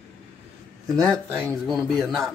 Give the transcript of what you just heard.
And that thing's going to be a nightmare.